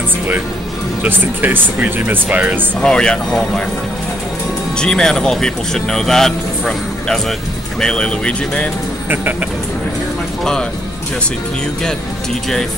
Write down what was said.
Defensively, just in case Luigi misfires. Oh yeah, oh my. G-Man of all people should know that from as a Melee Luigi main. Jesse, can you get DJ